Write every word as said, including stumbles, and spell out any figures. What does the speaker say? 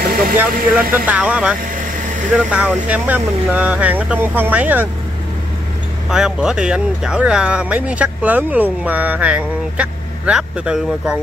Mình cùng nhau đi lên trên tàu ha bạn. Đi lên tàu mình xem mấy anh mình hàng ở trong khoang máy á. Thôi hôm bữa thì anh chở ra mấy miếng sắt lớn luôn mà hàng cắt ráp từ từ mà còn.